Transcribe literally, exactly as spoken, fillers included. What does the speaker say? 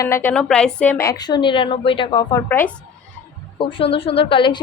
না কেন, price same, একশো নিরানব্বই টাকা অফার প্রাইস। খুব সুন্দর সুন্দর কালেকশন।